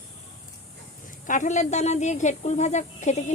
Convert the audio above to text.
কাঁঠালের দানা দিয়ে ঘেটকুল ভাজা খেতে।